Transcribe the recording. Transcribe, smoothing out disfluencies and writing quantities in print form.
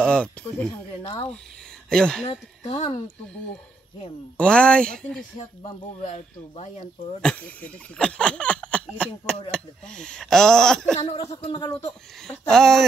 Oo. Because he's hungry now. Ayo. Not come to go him. Why? What in this hot bamboo we are to buy and for that is the vegetable eating for at the time. Oh. Kung ano oras ako makaluto. Basta. Ay.